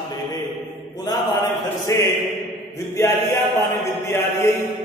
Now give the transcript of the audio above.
देवे। पुनः माने फिर से, विद्यालय माने विद्यालय।